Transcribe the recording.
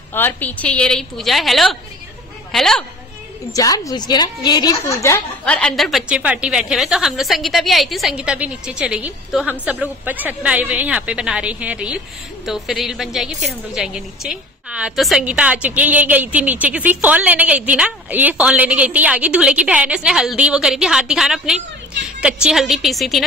और पीछे ये रही पूजा। हेलो हेलो, जान बुझ गया, ये रही पूजा। और अंदर बच्चे पार्टी बैठे हुए। तो हम लोग, संगीता भी आई थी, संगीता भी नीचे चलेगी, तो हम सब लोग ऊपर छत में आए हुए हैं, यहाँ पे बना रहे हैं रील। तो फिर रील बन जाएगी, फिर हम लोग जाएंगे नीचे। हाँ तो संगीता आ चुकी है, ये गई थी नीचे किसी फोन लेने गई थी ना, ये फोन लेने गई थी। आगे दूल्हे की बहन है, इसने हल्दी वो करी थी, हाथ दिखाना अपनी, कच्ची हल्दी पीसी थी ना।